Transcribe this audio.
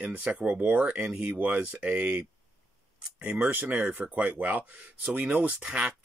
the Second World War, and he was a mercenary for quite well. So he knows tactics.